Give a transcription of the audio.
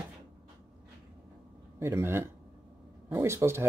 Wait a minute. Aren't we supposed to have